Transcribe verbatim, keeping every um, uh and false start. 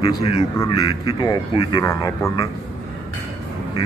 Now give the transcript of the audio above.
से U turn लेके तो आपको इधर आना पड़ना है। नहीं।